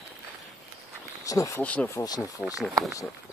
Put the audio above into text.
Snuffel, snuffel, snuffel, snuffel, snuffel.